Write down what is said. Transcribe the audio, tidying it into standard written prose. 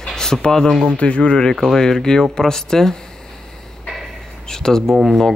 Su padangom tai žiūriu, reikalai irgi jau prasti. Šitas buvo.